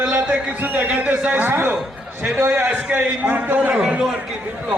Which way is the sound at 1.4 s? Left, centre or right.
Right.